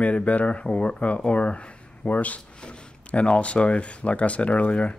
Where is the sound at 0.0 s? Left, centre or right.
Left.